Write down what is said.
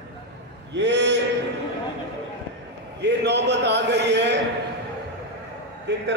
ये नौबत आ गई है कि।